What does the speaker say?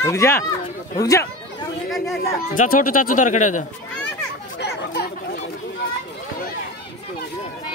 रुक जा, रुक जा, जा छोटू चाचू उधर खड़े हो जा।